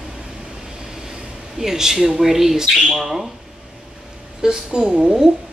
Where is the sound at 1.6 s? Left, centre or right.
Centre.